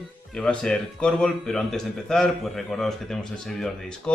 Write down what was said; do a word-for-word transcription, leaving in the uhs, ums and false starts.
que va a ser Korvold, pero antes de empezar, pues recordaos que tenemos el servidor de Discord.